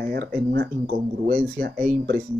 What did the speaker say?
Caer en una incongruencia e imprecisión.